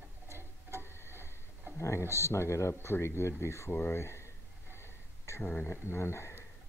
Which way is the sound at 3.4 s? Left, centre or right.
Left.